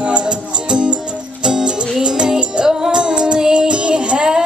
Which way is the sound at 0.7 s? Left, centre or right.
Right.